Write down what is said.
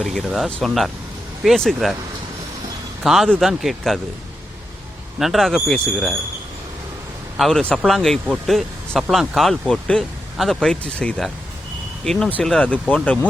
வருகிறதா சொன்னார். பேசுகிறார். காது தான் கேட்காது, நன்றாக பேசுகிறார். அவர் சப்ளாங்கை போட்டு சப்ளாங்கால் போட்டு அந்த பயிற்சி செய்தார். இன்னும் சிலர் அது போன்ற.